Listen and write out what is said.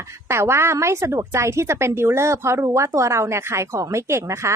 แต่ว่าไม่สะดวกใจที่จะเป็น dealer เพราะรู้ว่าตัวเราเนี่ยขายของไม่เก่งนะคะ